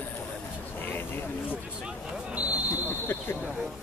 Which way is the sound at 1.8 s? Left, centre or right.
Centre.